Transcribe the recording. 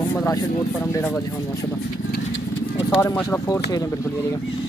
Mohammad Rashid goat farm डेरा गाजी खान माशाल्लाह। और सारे माशाल्लाह फोर सेल हैं बिल्कुल। ये देखें।